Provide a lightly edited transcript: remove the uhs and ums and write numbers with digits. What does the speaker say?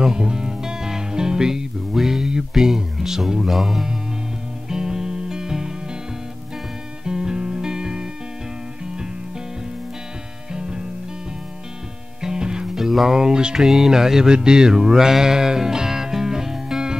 Baby, where you been so long? The longest train I ever did ride.